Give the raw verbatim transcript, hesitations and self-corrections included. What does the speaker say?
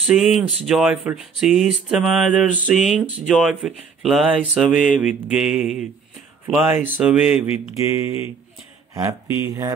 Sings joyful, sees the mother sings joyful, flies away with gay, flies away with gay. Happy, happy.